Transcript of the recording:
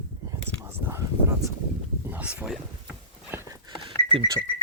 Więc Mazda wraca na swoje.